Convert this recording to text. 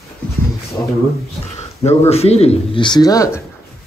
Other rooms. No graffiti. You see that?